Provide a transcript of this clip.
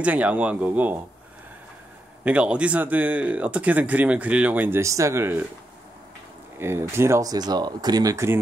굉장히 양호한 거고, 그러니까 어디서든 어떻게든 그림을 그리려고 이제 시작을, 비닐하우스에서 그림을 그리는.